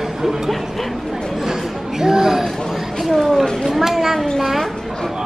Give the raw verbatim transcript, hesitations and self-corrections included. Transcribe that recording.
아유, 못 말랐네.